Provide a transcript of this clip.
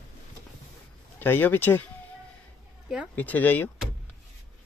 जाइयो पीछे। क्या? पीछे जाइयो।